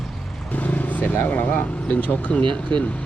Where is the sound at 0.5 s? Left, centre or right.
Left.